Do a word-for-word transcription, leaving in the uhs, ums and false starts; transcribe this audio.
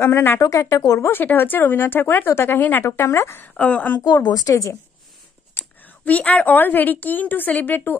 আমরা নাটক একটা করব, সেটা হচ্ছে রবীন্দ্রনাথ ঠাকুরের তোতাকাহিনী নাটকটা আমরা করব স্টেজে। We are all very keen to celebrate to.